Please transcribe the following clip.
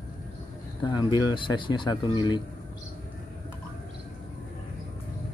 Kita ambil size-nya 1 mili.